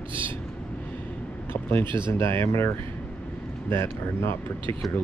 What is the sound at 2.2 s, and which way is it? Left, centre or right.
Speech, left.